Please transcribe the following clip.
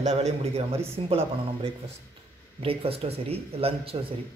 எல்லா வேலையும் முடிக்கிற மாதிரி சிம்பிளாக பண்ணணும். பிரேக்ஃபாஸ்ட்டும் சரி, லஞ்சும் சரி.